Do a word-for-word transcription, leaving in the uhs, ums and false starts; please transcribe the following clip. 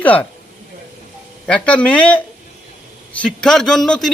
একটা মেয়ে শিক্ষার জন্য তিনি।